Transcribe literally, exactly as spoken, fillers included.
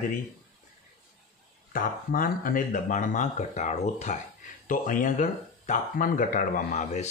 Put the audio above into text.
તાપમાન અને દબાણમાં ઘટાડો થાય તો અહીંયા આગળ તાપમાન ઘટાડવામાં આવે.